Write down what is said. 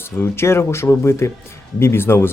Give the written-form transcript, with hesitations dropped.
Свою чергу, щоб бити. Бібі знову.